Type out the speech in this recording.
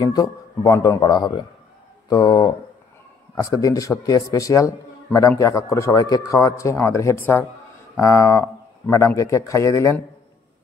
কিন্তু বন্টন করা হবে। তো আজকের দিনটি সত্যি স্পেশাল। ম্যাডামকে এক এক করে সবাই কেক খাওয়াচ্ছে। আমাদের হেড স্যার ম্যাডামকে কেক খাইয়ে দিলেন।